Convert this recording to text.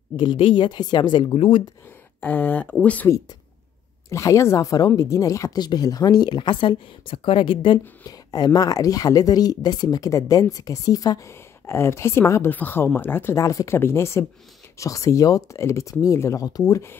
جلدية، تحسي عامله زي الجلود، و sweet. الحقيقة الزعفران بيدينا ريحه بتشبه ال honey، العسل، مسكره جدا، مع ريحه leathery دسمة كده، dense، كثيفة، بتحسي معاها بالفخامه. العطر ده على فكرة بيناسب شخصيات اللي بتميل للعطور.